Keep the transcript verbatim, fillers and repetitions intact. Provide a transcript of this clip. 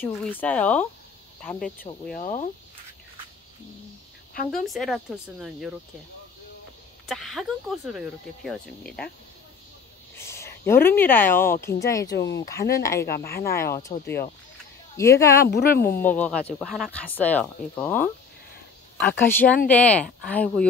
키우고 있어요. 담배초고요. 음, 황금 세라토스는 이렇게 작은 꽃으로 이렇게 피워줍니다. 여름이라요. 굉장히 좀 가는 아이가 많아요. 저도요. 얘가 물을 못 먹어가지고 하나 갔어요. 이거 아카시아인데 아이고.